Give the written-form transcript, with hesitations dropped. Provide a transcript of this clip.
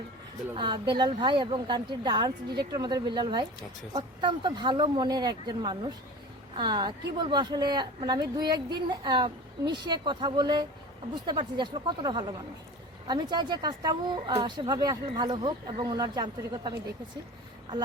বেলাল ভাই এবং গানটির ডান্স ডিরেক্টর আমাদের বিল্লাল ভাই অত্যন্ত ভালো মনের একজন মানুষ। কি বলবো আসলে, মানে আমি দুই একদিন মিশে কথা বলে বুঝতে পারছি যে আসলে কতটা ভালো মানুষ। আমি চাই যে কাজটাও সেভাবে আসলে ভালো হোক এবং ওনার যে আন্তরিকতা আমি দেখেছি, আল্লাহ।